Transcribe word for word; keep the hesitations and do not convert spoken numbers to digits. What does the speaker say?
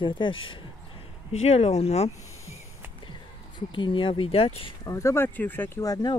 Też zielona cukinia widać. O, zobaczcie już jaki ładny.